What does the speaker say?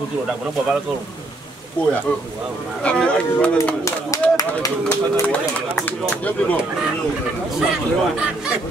Ɖagbe ne gbɔ va leke o. Koya.